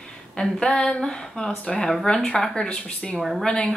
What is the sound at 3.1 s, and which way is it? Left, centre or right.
Speech, centre.